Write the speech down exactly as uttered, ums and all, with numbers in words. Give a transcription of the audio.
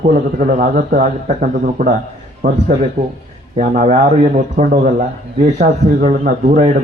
ಅನುಕೂಲತೆಗಳನ್ನು ಆಗತ್ತ ಆಗಿರ್ತಕ್ಕಂಥದ್ದನ್ನು ಕೂಡ ಸ್ಮರಿಸ್ಕೋಬೇಕು. ಯಾ ನಾವ್ಯಾರು ಏನು ಹೊತ್ಕೊಂಡು ಹೋಗಲ್ಲ. ದ್ವೇಷಾಸೆಗಳನ್ನು ದೂರ ಇಡಬೇಕು.